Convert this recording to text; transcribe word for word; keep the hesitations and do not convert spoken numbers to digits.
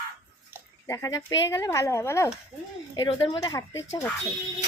দেখা যাক, পেয়ে গেলে ভালো হয় বলো। এই রোদের মধ্যে হাঁটতে ইচ্ছা করছে না।